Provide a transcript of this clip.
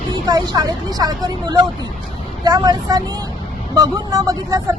ती काही शाळेतली शाळकरी मुलं होती, त्या माणसांनी बघून न बघितल्यासारखं.